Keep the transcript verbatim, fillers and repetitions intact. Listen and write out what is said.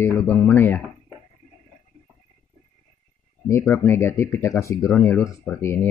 Lubang mana ya? Ini probe negatif kita kasih ground ya lur, seperti ini.